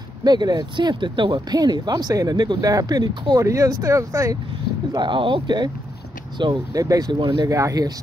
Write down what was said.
Making an attempt to throw a penny. If I'm saying a nickel, dime, penny, quarter, you understand what I'm saying? It's like, oh, okay. So they basically want a nigga out here.